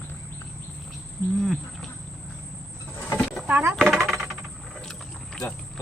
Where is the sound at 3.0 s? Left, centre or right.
Left.